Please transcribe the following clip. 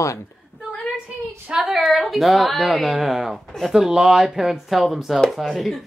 They'll entertain each other. It'll be fine. No, no, no, no, no. That's a lie parents tell themselves, Heidi.